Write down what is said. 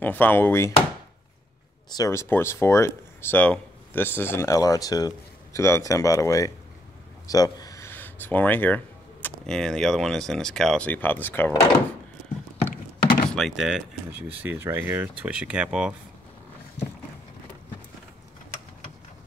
I'm gonna find where we service ports for it. So this is an LR2 2010, by the way. So it's one right here, and the other one is in this cow. So you pop this cover off just like that. As you can see, it's right here. Twist your cap off.